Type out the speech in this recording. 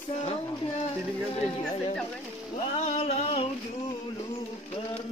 Walau dulu.